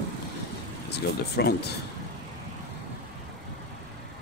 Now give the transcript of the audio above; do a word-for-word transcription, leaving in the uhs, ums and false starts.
Let's go to the front.